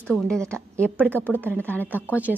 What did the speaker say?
ఉండేదట. ఎప్పటికప్పుడు తనని తానే తక్కువ.